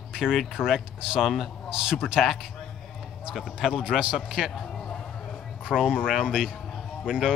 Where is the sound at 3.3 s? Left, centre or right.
Centre.